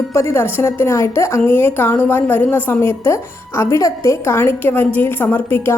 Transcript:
തിരുപ്പതി ദർശനത്തിനായിട്ട് അങ്ങയെ കാണുവാൻ വരുന്ന സമയത്ത് അവിടത്തെ കാണിക്കവഞ്ചിയിൽ സമർപ്പിക്കാം.